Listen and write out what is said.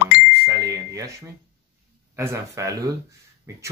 szelén, ilyesmi. Ezen felül még